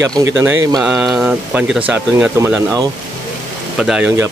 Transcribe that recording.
Gihapon kita, Nay, makuan kita sa aton nga tumalan-aw. Padayon gihapon.